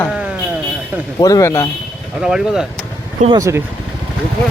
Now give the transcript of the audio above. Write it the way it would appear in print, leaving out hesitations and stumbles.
পড়বে না। আপনার বাড়ি কোথায়? ফুরফুরা শরীফ।